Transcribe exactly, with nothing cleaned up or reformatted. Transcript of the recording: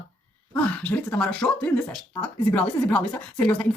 Ах, жриця Тамара, що ти несеш? Так, зібралися, зібралися. Серйозна інформація.